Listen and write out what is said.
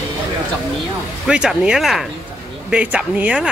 10年啊。幾十年啦，未十年啦。